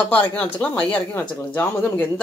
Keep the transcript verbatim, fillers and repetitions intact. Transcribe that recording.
அரைக்கணும் அரைச்சிக்கலாம், மைய அரைக்கணும் அரைச்சிக்கலாம். ஜாம் வந்து நமக்கு எந்த